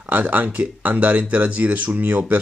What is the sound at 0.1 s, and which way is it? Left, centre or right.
Speech, right.